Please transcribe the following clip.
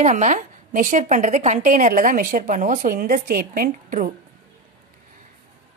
நம்ம மெஷர் பண்ணுறது கண்டெய்னரில் தான் மெஷர் பண்ணுவோம். ஸோ இந்த ஸ்டேட்மெண்ட் ட்ரூ.